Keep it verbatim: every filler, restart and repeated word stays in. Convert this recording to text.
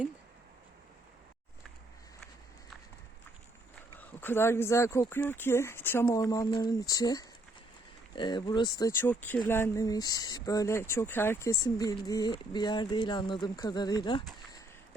O kadar güzel kokuyor ki çam ormanlarının içi. Ee, burası da çok kirlenmemiş. Böyle çok herkesin bildiği bir yer değil anladığım kadarıyla.